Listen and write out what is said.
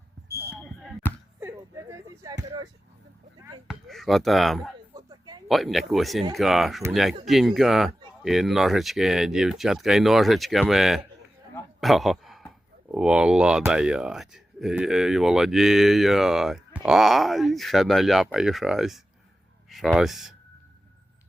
Що там? Ой, м'якусінька, шум'якінька. І ножички, дівчатка і ножичками. О, володають. І володіють. Ай, ще наляпаю щось. Щось.